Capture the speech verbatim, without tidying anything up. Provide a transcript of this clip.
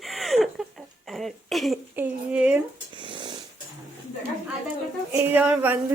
আর এই যে এই যে আমার বান্ধবী।